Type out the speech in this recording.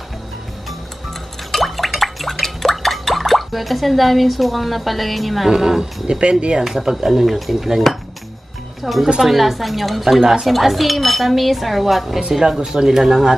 Kasi ang daming sukang napalagay ni Mama. Depende yan sa pag ano nyo, timpla nyo. So, sa panglasa nyo, kung gusto nyo maasim-asim, matamis, or what. Ganyan. Sila gusto nila ng